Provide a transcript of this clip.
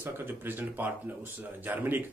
वक्त जो president part उस जर्मनी।